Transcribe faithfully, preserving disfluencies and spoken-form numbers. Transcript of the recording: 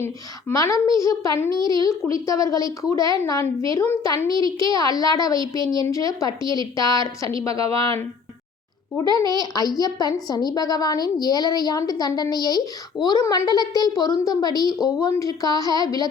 மனமிகு பன்னீரில் குளித்தவர்களை கூட நான் வெறும் தண்ணீருக்கே அல்லாட வைப்பேன் என்று பட்டியலிட்டார் சனி பகவான். உடனே ஐயப்பன் சனி பகவானின் ஏழரை ஆண்டு தண்டனையை ஒரு மண்டலத்தில் பொருந்தும்படி ஒவ்வொன்றுக்காக விலக்கு.